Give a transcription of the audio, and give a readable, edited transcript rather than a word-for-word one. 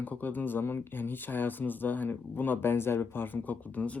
Kokladığınız zaman yani hiç hayatınızda hani buna benzer bir parfüm kokladığınızı